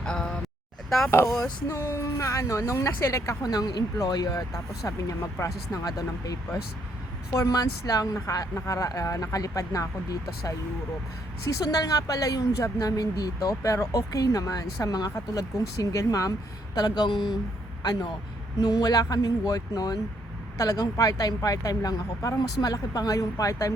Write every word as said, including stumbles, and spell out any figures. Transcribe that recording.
Um, tapos, nung na ano, nung na-select ako ng employer, tapos sabi niya mag-process na nga daw ng papers. Four months lang naka, naka, ah, nakalipad na ako dito sa Europe. Seasonal nga pala yung job namin dito, pero okay naman sa mga katulad kong single mom. Talagang ano, nung wala kaming work noon, talagang part-time, part-time lang ako. Parang mas malaki pa nga yung part-time.